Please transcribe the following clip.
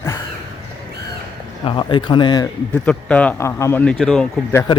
এখানে ভিতরটা আমার নিজেরও খুব দেখার।